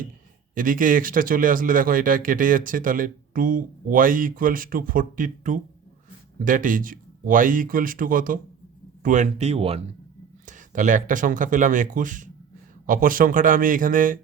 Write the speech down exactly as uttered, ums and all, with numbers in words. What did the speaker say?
এদিকে এক্সটা চলে আসলে দেখো এটা কেটে যাচ্ছে, তাহলে two y equals to forty two, that is y equals to কত? Twenty one. তাহলে একটা সংখ্যা পেলাম একুশ, অপর সংখ্যাটা আমি এখানে।